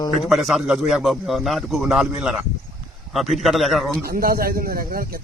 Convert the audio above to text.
పెట్టుబడి సార్ గజు నాటుకు 4,500, పిండి కట్టలు ఎకరా 2. అందాజు 500 ఎకరాలకి.